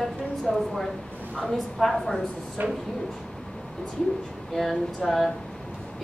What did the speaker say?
And so forth on these platforms is so huge. It's huge. And